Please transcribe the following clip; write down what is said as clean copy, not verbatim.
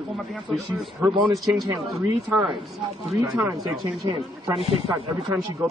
Her loan has changed hands 3 times. 3 times they changed hands, trying to save time. Every time she go.